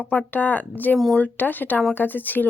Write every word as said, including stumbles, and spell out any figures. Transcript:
পাটা যে মোল্ডটা সেটা আমার কাছে ছিল।